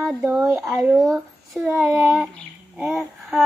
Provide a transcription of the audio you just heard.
দৈ আৰু চুৰাৰে।